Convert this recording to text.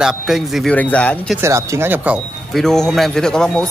Đạp kênh review đánh giá những chiếc xe đạp chính hãng nhập khẩu. Video hôm nay em giới thiệu các bác mẫu.